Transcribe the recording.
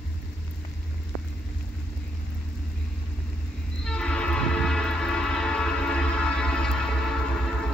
(no speech)